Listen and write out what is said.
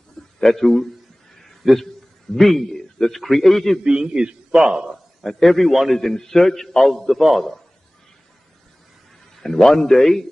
That's who this being is. This creative being is Father. And everyone is in search of the Father. And one day,